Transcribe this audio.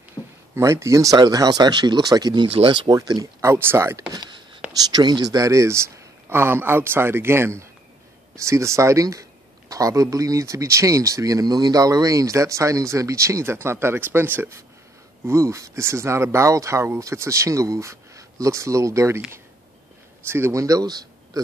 Right? The inside of the house actually looks like it needs less work than the outside. Strange as that is. Outside again. See the siding? Probably needs to be changed to be in $1 million range. That siding's going to be changed. That's not that expensive. Roof. This is not a barrel tile roof. It's a shingle roof. Looks a little dirty. See the windows?